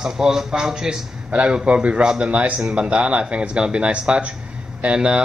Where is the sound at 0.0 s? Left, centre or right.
Centre.